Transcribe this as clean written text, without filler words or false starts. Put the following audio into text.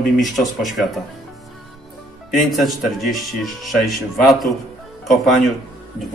Mistrzostwo świata. 546 watów w kopaniu.